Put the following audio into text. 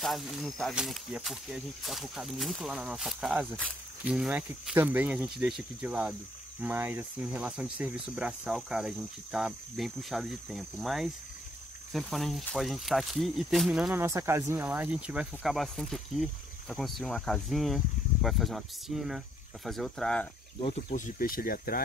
Não tá vindo aqui, é porque a gente tá focado muito lá na nossa casa e não é que também a gente deixa aqui de lado, mas assim, em relação de serviço braçal, cara, a gente tá bem puxado de tempo, mas sempre quando a gente pode, a gente tá aqui. E terminando a nossa casinha lá, a gente vai focar bastante aqui, vai construir uma casinha, vai fazer uma piscina, vai fazer outro poço de peixe ali atrás.